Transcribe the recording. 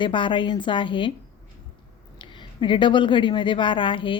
12 inch आहे, म्हणजे double घडीमध्ये 12 आहे.